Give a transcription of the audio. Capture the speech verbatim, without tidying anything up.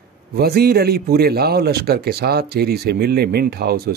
वजीर अली पूरे लाव लश्कर के साथ चेरी से मिलने मिंट हाउस।